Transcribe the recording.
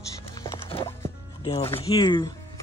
Then over here,